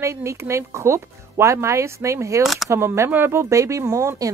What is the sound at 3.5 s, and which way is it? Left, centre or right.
Speech, right.